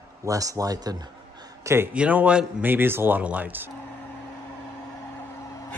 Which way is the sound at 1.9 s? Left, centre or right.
Centre.